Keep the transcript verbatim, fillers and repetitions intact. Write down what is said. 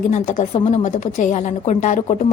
తగినంతగా సొమ్మును మదుపు చేయాలనుకుంటారు. కుటుంబ.